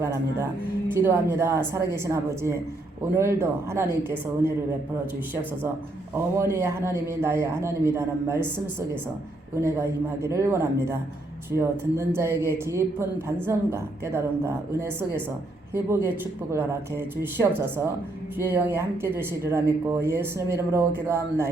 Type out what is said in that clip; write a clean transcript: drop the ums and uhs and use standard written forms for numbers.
바랍니다. 기도합니다. 살아계신 아버지, 오늘도 하나님께서 은혜를 베풀어 주시옵소서. 어머니의 하나님이 나의 하나님이라는 말씀 속에서 은혜가 임하기를 원합니다. 주여, 듣는 자에게 깊은 반성과 깨달음과 은혜 속에서 회복의 축복을 허락해 주시옵소서. 주의 영이 함께 주시리라 믿고 예수님 이름으로 기도합니다.